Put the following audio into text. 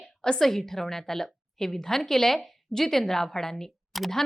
असंही ठरवण्यात आलं. हे विधान केलंय जितेंद्र आव्हाडांनी. विधान.